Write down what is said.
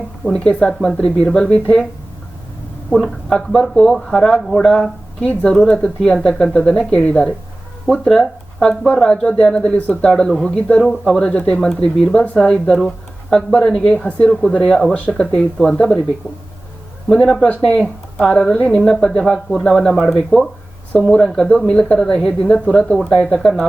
उनके साथ मंत्री बीरबल भी थे। उन अकबर को हरा घोड़ा की जरूरत थी ಅಂತಕ್ಕಂಥದ್ದನ್ನು ಕೇಳಿದ್ದಾರೆ. ಉತ್ತರ, ಅಕ್ಬರ್ ರಾಜೋದ್ಯಾನದಲ್ಲಿ ಸುತ್ತಾಡಲು ಹೋಗಿದ್ದರು. ಅವರ ಜೊತೆ ಮಂತ್ರಿ ಬೀರ್ಬಲ್ ಸಹ ಇದ್ದರು. ಅಕ್ಬರನಿಗೆ ಹಸಿರು ಕುದುರೆಯ ಅವಶ್ಯಕತೆ ಇತ್ತು ಅಂತ ಬರಿಬೇಕು. ಮುಂದಿನ ಪ್ರಶ್ನೆ 6ರಲ್ಲಿ ನಿಮ್ನ ಪದ್ಯಭಾಗ ಪೂರ್ಣವನ್ನ ಮಾಡಬೇಕು. ಸೊ 3 ಅಂಕದ್ದು, ಮಿಲ್ಕರ ರಹೇದಿಂದ ತುರತ ಊಟಾಯ ತಕ.